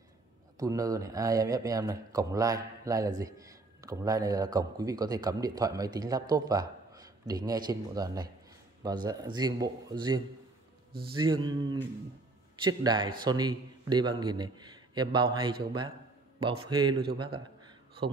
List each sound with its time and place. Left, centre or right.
0.6 s speech: centre